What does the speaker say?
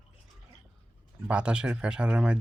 বাতাসের প্রেশারের মাধ্যমে।